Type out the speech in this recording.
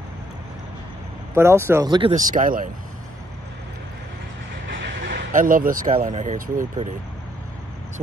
But also, look at this skyline. I love this skyline right here. It's really pretty. It's